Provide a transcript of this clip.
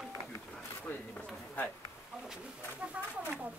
これでですね。はい。